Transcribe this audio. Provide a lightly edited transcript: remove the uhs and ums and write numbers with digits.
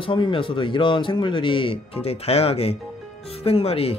섬이면서도 이런 생물들이 굉장히 다양하게 수백 마리.